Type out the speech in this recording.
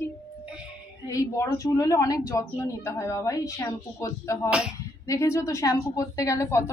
এই বড় চুল হলে অনেক যত্ন নিতে হয় বাবা, এই শ্যাম্পু করতে হয়। দেখেছো তো শ্যাম্পু করতে গেলে কত।